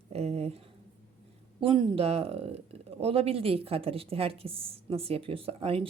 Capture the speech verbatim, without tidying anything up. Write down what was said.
E, un da olabildiği kadar, işte herkes nasıl yapıyorsa aynı.